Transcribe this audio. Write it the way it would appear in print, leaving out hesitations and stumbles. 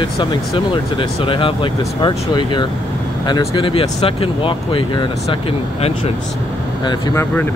It's something similar to this. So they have like this archway here, and there's going to be a second walkway here and a second entrance. And if you remember in the